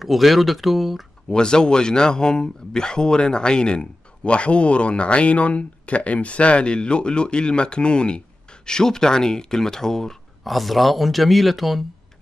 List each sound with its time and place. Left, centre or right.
0.0 s speech: centre
1.3 s speech: left
10.4 s speech: centre